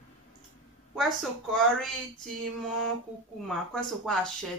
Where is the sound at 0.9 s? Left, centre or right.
Centre.